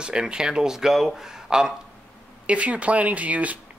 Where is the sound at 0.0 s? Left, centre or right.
Right.